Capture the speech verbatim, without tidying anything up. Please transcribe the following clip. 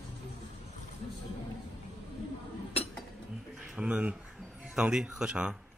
他们当地喝茶。